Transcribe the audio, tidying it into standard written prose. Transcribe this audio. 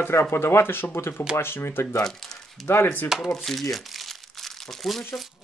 Треба подавати, щоб бути побаченим і так далі. Далі в цій коробці є пакуночок.